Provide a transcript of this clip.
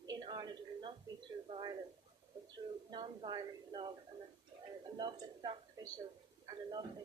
In Ireland, it will not be through violence, but through non-violent love, and a love that's sacrificial and a love that